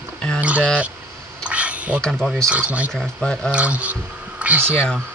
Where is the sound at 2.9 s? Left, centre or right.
Centre.